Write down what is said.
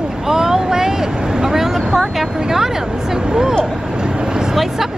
All the way around the park after we got him. It's so cool. Just lights up.